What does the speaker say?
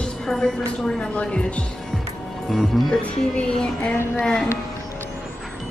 It's perfect for storing our luggage. The TV, and then